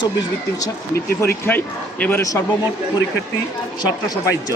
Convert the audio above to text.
24 বৃত্তি পরীক্ষায় এবারে সর্বমোট পরীক্ষার্থী 1722 জন।